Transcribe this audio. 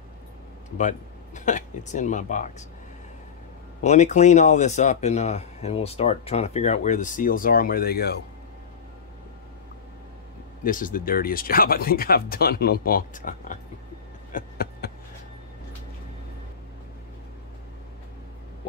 But it's in my box. Well, let me clean all this up, and we'll start trying to figure out where the seals are and where they go. This is the dirtiest job I think I've done in a long time.